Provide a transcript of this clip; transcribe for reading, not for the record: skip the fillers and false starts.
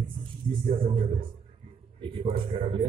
2010 году. Экипаж корабля.